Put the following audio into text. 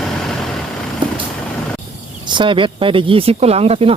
ใส่เบ็ดไปได้20กว่าหลังครับพี่น้อง